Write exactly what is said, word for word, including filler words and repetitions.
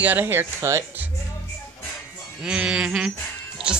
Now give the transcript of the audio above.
Got a haircut. Mm-hmm. Just